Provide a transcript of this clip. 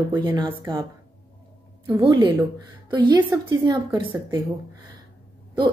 कोई अनाज का आप वो ले लो। तो ये सब चीजें आप कर सकते हो। तो।